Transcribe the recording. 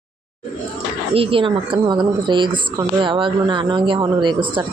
ಹೀಗೆ ನಮ್ಮ ಅಕ್ಕನ ಮಗನಿಗೆ ರೇಗಿಸ್ಕೊಂಡು ಯಾವಾಗಲೂ ನಾನು ಹಂಗೆ ಅವನು ರೇಗಿಸ್ತಾ.